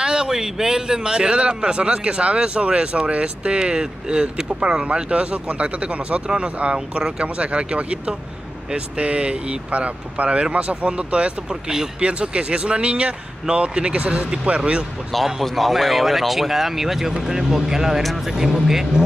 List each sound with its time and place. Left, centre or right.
0.0 s a man's voice: centre
15.1 s speech: centre